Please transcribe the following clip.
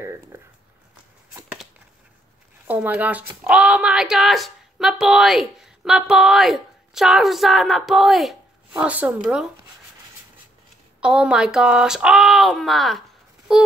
Oh my gosh. Oh my gosh! My boy! My boy! Charizard, my boy! Awesome, bro. Oh my gosh. Oh my!